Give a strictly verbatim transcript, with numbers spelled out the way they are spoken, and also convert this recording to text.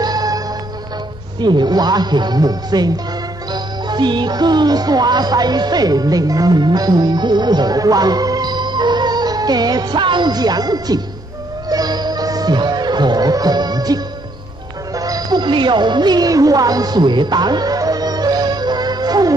谢我现无声，是歌山西西，灵门对虎何王？家仓将至，下可动日，不了你王水当。